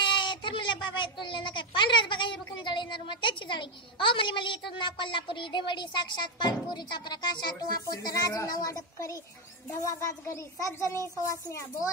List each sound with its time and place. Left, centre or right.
0.0 s a sound: left
1.2 s a woman's voice: left
7.8 s speech: left